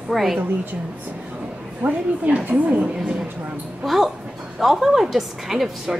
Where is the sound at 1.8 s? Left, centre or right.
Right.